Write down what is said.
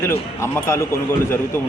అమ్మకాలు కొనుగోలు జరుగుతూ.